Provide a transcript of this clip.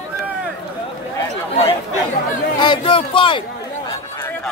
Hey, good fight.